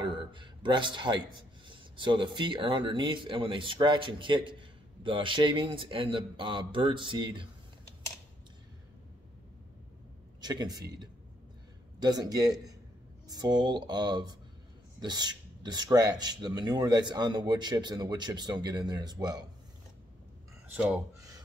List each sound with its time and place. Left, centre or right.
0.0 s speech: centre
10.4 s speech: centre
20.7 s speech: centre